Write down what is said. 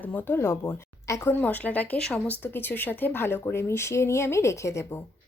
মতো লবণ। এখন মশলাটাকে সমস্ত কিছুর সাথে ভালো করে মিশিয়ে নিয়ে আমি রেখে দেব।